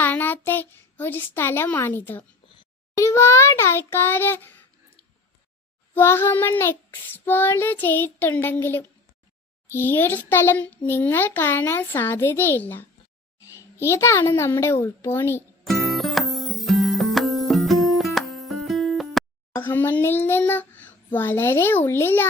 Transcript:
കാണാത്ത ഒരു സ്ഥലമാണിത്. ഒരുപാട് ആൾക്കാര് വാഗമൺ എക്സ്പ്ലോർ ചെയ്തിട്ടുണ്ടെങ്കിലും ഈ ഒരു സ്ഥലം നിങ്ങൾ കാണാൻ സാധ്യതയില്ല. ഇതാണ് നമ്മുടെ ഉൾപ്പോണി. വാഗമണ്ണിൽ നിന്ന് വളരെ ഉള്ളിലാണ്.